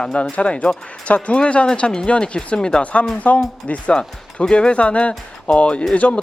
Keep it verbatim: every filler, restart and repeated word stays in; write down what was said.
안 나는 차량이죠. 자, 두 회사는 참 인연이 깊습니다. 삼성, 닛산 두 개 회사는 어, 예전부터.